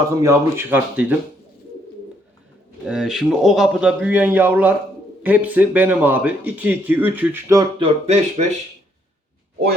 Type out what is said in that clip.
Takım yavru çıkarttıydım. Şimdi o kapıda büyüyen yavrular hepsi benim abi. 2 2 3 3 4 4 5 5. O